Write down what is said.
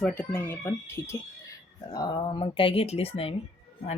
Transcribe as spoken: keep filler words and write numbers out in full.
वाटत नाही आहे, पण ठीक आहे. मग काय घेतलीच नाही मी. आणि.